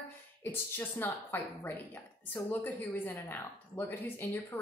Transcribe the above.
It's just not quite ready yet. So look at who is in and out. Look at who's in your